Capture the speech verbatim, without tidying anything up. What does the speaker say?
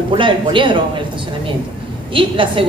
Cúpula del Poliedro en el estacionamiento. Y la segunda.